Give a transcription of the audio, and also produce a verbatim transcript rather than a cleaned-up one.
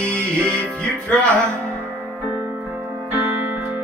If you try.